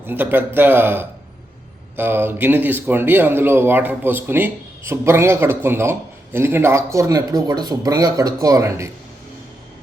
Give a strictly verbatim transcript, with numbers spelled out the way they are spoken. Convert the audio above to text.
ఇంత పెద్ద గిన్నె తీసుకోండి, అందులో వాటర్ పోసుకుని శుభ్రంగా కడుక్కుందాం. ఎందుకంటే ఆకుకూరను ఎప్పుడూ కూడా శుభ్రంగా కడుక్కోవాలండి.